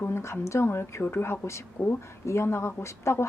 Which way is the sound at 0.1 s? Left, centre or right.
Left.